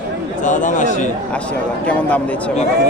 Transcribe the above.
চা দাম 80। 80,000। কেমন দাম দিচ্ছে বাজারে?